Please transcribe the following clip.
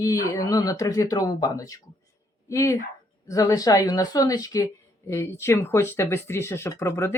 І, ну, на 3-літрову баночку. І залишаю на сонечки, чим хочете швидше, щоб пробродив.